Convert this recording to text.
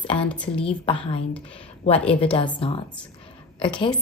and to leave behind whatever does not. Okay.